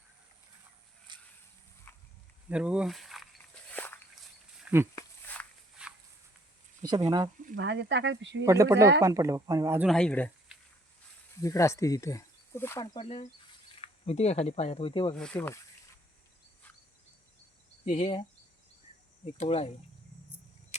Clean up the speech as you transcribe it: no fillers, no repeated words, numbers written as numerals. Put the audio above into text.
धर बघू. कशात घेणार? भाजी टाकाय पिशवी. पडलं पडलं बघ, पान पडलं बघ, पान अजून आहे इकडं, इकडं असते तिथं. कुठं पान पडलं? होती काय खाली पायात? होते बघ, होते बघ. हे हे आहे. हे कवळं आहे.